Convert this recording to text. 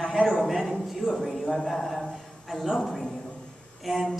I had a romantic view of radio. I loved radio. And